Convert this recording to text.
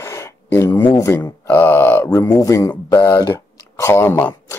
in removing bad karma.